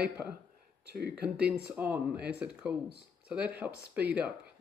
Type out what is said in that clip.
Vapor to condense on as it cools. So that helps speed up.